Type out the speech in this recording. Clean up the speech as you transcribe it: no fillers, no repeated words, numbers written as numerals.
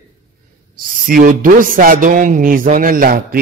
32 صدم میزان لقی.